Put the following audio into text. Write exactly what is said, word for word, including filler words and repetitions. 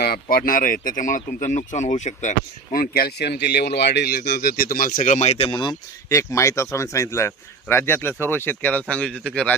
पडणार आहे, त्याच्यामुळे तुमचं नुकसान होऊ शकतं. म्हणून कॅल्शियमचे लेवल वाढले ते तुम्हाला सगळं माहीत आहे, म्हणून एक माहीत असं सांगितलं. राज्यातल्या सर्व शेतकऱ्याला सांगू इच्छितो की.